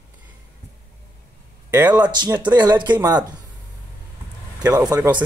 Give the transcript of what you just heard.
Ela tinha 3 LED queimados. Eu falei para vocês.